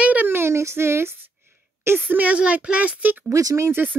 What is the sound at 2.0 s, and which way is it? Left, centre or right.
A woman's voice, right.